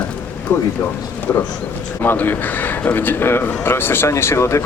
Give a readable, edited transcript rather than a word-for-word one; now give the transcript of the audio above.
Повідомить. Прошу. Громадою. Преосвященніший владико.